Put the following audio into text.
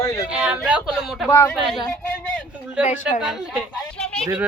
হ্যাঁ, আমরাও কোনো মোটামুটি পারি। উল্টো উল্টো করলে। দেবে।